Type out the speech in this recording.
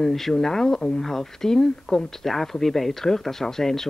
Journaal om 9:30 komt de AVRO weer bij u terug. Dat zal zijn zo.